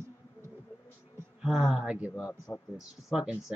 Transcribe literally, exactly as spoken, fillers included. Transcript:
Ah, I give up. Fuck this. Fucking.